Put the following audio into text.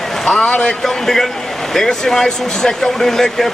6 അക്കൗണ്ടുകൾ രഹസ്യമായി സൂക്ഷിച്ച അക്കൗണ്ടുകളിലേക്ക്.